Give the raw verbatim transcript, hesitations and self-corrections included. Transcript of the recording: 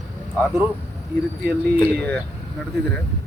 ಆದರೂ ಈ ರೀತಿಯಲ್ಲಿ ನಡೆದಿದ್ರೆ.